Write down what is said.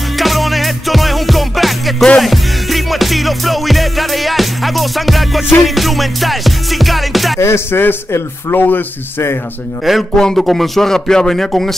Cabrones, esto no es un comeback, esto es ritmo, estilo, flow y letra real. Hago sangrar cualquier instrumental sin calentar. Ese es el flow de Ciceja, señor. Él cuando comenzó a rapear venía con ese